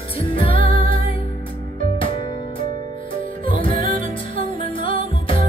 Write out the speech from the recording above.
Tonight 오늘은 정말 너무.